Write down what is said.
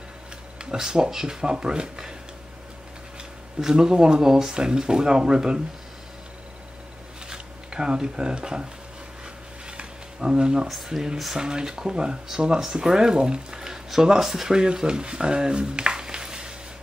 A swatch of fabric. There's another one of those things, but without ribbon. Cardi paper. And then that's the inside cover. So that's the grey one. So that's the three of them.